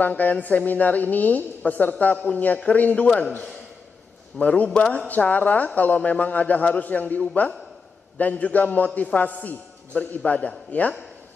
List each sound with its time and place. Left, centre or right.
0.0 s a man's voice: left
4.4 s a man's voice: left
4.6 s a man's voice: centre
4.9 s a man's voice: left